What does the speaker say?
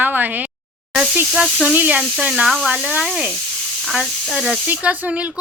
नाव आहे रसिका सुनील यांचं नाव आलं आहे. आता रसिका सुनील.